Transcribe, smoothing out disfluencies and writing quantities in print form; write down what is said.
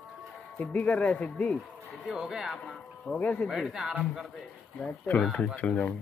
सिद्धि कर रहे हैं, सिद्धि। सिद्धि हो गए अपना। हो गया सिद्धि। बैठते, आराम करते। बैठते। चलो ठीक, चल जाऊँगा।